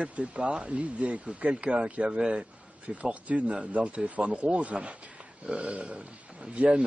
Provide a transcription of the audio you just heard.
N'acceptait pas l'idée que quelqu'un qui avait fait fortune dans le téléphone rose vienne.